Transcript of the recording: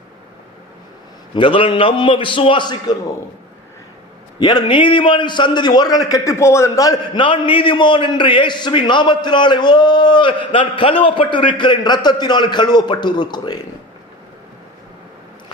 இதெல்லாம் நம்ம விசுவாசிக்கணும். ஏன்னா நீதிமானின் சந்ததி ஒரு நாள் கெட்டு போவதென்றால், நான் நீதிமான் என்று இயேசுவின் நாமத்தினாலே நான் கழுவப்பட்டு இருக்கிறேன், ரத்தத்தினால் கழுவப்பட்டு இருக்கிறேன்.